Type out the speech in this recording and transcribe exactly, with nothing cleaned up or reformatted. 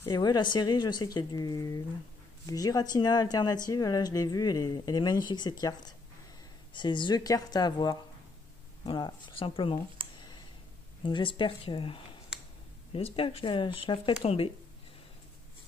Et ouais, la série, je sais qu'il y a du, du Giratina alternative. Là, je l'ai vue, elle est, elle est magnifique cette carte. C'est The carte à avoir. Voilà, tout simplement. Donc j'espère que j'espère que je la, je la ferai tomber.